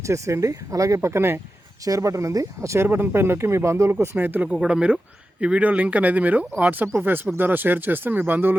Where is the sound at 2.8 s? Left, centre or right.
Right.